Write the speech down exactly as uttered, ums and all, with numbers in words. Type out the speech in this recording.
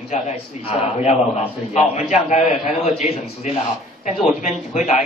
一下再试一下。好，要不我们试一下。好，我们这样才才能够节省时间的哈。但是我这边回答。